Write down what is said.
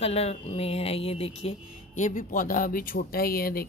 Colour में है ये देखिए, ये भी पौधा अभी छोटा ही है।